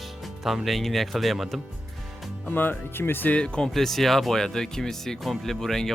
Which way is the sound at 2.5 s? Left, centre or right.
Left.